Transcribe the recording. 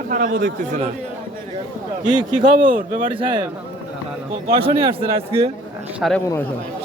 খারাপও দেখতেছে না। কি কি খবর ব্যাপারী সাহেব? কয়শো নিয়ে আসছেন আজকে? 1550।